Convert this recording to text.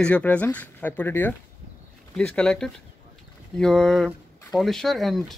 Is your present. I put it here. Please collect it. Your polisher and